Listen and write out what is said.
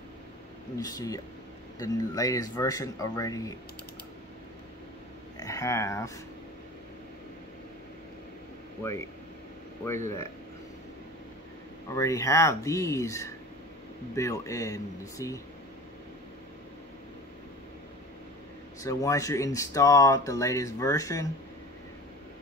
You see the latest version already have, wait, where is it at? Already have these built in, you see? So once you install the latest version,